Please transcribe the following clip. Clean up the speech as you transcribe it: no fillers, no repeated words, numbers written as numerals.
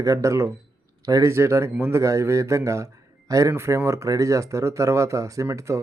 గడ్డర్లు ready చేయడానికి ముందుగా ఈ విధంగా iron framework ready చేస్తారు. తర్వాత సిమెంట్తో.